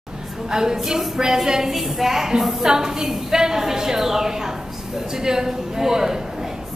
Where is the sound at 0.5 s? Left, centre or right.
Right.